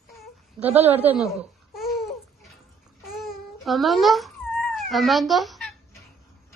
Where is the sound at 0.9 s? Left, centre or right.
Centre.